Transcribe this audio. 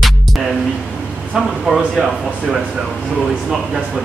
And some of the corals here are for sale as well, so it's not just for